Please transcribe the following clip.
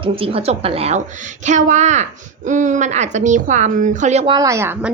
จริงๆเขาจบกันแล้ว แค่ว่ามันอาจจะมีความเขาเรียกว่าอะไรอ่ะมัน